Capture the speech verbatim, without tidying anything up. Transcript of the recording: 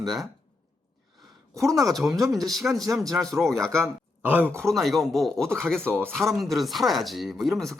코로나가 점점 이제 시간이 지나면 지날수록 약간 아유, 코로나 이거 뭐 어떡하겠어, 사람들은 살아야지 뭐 이러면서.